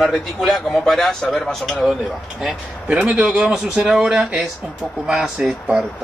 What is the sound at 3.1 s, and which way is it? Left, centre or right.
A man's voice, centre.